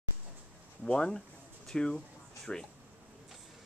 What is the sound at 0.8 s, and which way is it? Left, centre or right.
Speech, left.